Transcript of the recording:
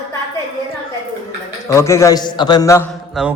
Okay guys, അപ്പൊ എന്താ നമുക്ക്.